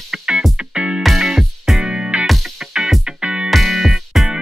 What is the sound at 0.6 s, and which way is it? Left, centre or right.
Music, right.